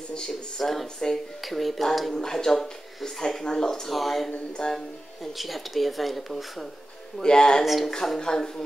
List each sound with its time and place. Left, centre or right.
0.6 s speech: centre
2.1 s speech: centre
3.9 s speech: centre
4.6 s speech: centre
5.2 s speech: centre
7.2 s speech: centre
7.6 s speech: centre
7.9 s speech: centre